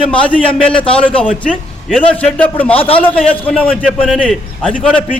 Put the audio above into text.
మాజీ ఎమ్మెల్యే తాలూకా వచ్చి ఏదో షెడ్ అప్పుడు మా తాలూకా వేసుకున్నామని చెప్పానని అది కూడా.